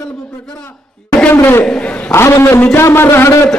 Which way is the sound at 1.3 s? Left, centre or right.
Left.